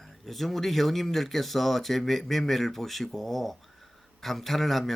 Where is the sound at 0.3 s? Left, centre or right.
Centre.